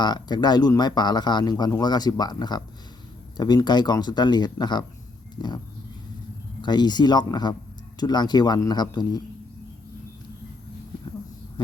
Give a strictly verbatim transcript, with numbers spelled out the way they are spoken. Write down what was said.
อยากได้รุ่นไม้ป่าราคา พันหกร้อยเก้าสิบ บาทนะครับ จะเป็นไกกล่องสแตนเลสนะครับนี่ครับ ไก Easy Lock นะครับ ชุดราง เค วัน นะครับตัวนี้